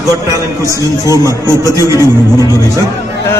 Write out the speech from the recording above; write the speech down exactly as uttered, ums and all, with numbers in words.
गट ट्यालेन्टको season फोरमा को प्रतियोगी हुनुहुँदो रहेछ।